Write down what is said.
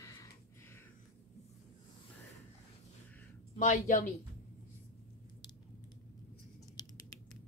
My yummy.